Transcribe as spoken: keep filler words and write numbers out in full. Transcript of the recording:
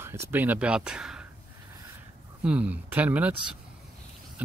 It's been about hmm, ten minutes.